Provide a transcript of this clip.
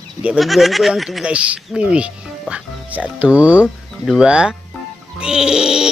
Dia bergoyang-goyang tuh guys. Wih. Wah, 1, 2, 3.